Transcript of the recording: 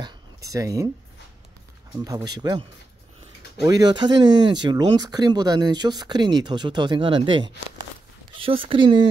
디자인 한번 봐보시고요. 오히려 타세는 지금 롱 스크린보다는 숏 스크린이 더 좋다고 생각하는데, 숏 스크린은